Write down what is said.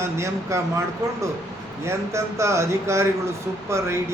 ನೇಮಕ ಮಾಡಿಕೊಂಡು ಎಂತೆಂಥ ಅಧಿಕಾರಿಗಳು ಸೂಪರ್ ಐಡಿಯಾ.